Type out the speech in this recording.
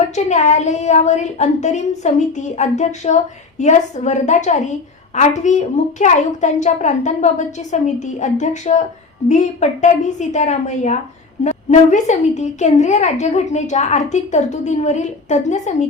सर्वोच्च न्यायालयावरील अंतरिम समिती, अध्यक्ष एस वरदाचारी. आठवी मुख्य आयुक्तांच्या प्रांतांबाबतची समिती, अध्यक्ष बी पट्टाभी सीतारामय्या. नववी समिती केंद्रीय राज्यघटनेच्या आर्थिक तरतुदींवरील तज्ज्ञ समिती.